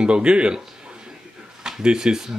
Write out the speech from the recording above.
Bulgarian. This is